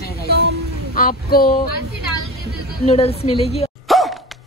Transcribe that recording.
आपको नूडल्स मिलेगी.